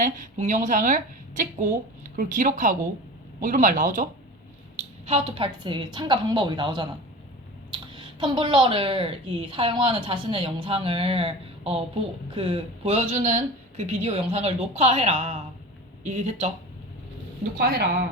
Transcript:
동영상을 찍고 그리고 기록하고 뭐 이런 말 나오죠? How to participate, 참가 방법이 나오잖아. 텀블러를 사용하는 자신의 영상을 보여주는 그 비디오 영상을 녹화해라. 이게 됐죠? 녹화해라.